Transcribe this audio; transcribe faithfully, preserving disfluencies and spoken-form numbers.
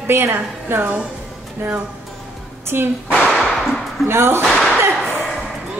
Banana. No. No. Team. No.